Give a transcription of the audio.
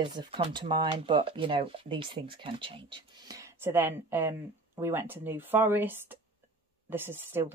Have come to mind, but you know, these things can change. So then we went to New Forest. This is still